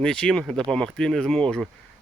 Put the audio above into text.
Нічим допомогти не зможу.